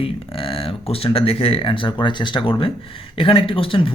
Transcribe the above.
কোশ্চেনটা দেখে অ্যান্সার করার চেষ্টা করবে। এখানে একটি কোশ্চেন।